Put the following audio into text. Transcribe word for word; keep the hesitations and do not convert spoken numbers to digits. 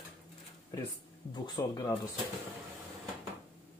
При двухсот градусах.